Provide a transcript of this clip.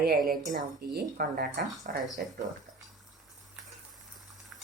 അതിലേക്ക് നമുക്ക് ഈ കൊണ്ടാട്ടം കുറേശ്ശെ ഇട്ട് കൊടുക്കാം.